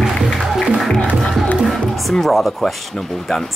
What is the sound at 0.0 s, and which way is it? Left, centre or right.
Music, centre.